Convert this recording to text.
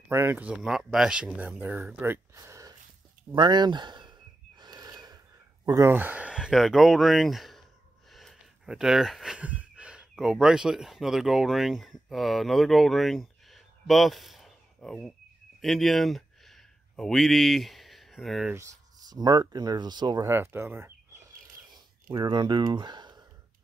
Brand because I'm not bashing them. They're a great brand. We're gonna got a gold ring right there, gold bracelet, another gold ring, another gold ring, buff, a Indian, a Wheatie, and there's Merc, and there's a silver half down there. We are going to do